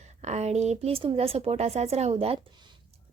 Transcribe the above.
आणि प्लीज तुमचा सपोर्ट असाच राहू द्यात.